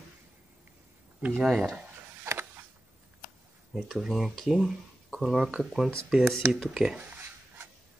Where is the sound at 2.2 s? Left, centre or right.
Right.